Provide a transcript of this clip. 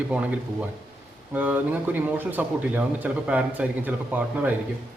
പോകണമെങ്കിൽ പോകാൻ. നിങ്ങൾക്കൊരു ഇമോഷണൽ സപ്പോർട്ട് ഇല്ല. അത് ചിലപ്പോൾ പാരൻസ് ആയിരിക്കും, ചിലപ്പോൾ പാർട്ട്ണർ ആയിരിക്കും.